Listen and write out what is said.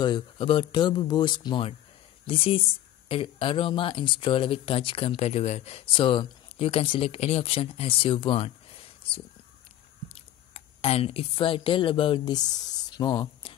You about Turbo Boost mode. This is a Aroma installer with touch compatible, so you can select any option as you want. So, and if I tell about this more,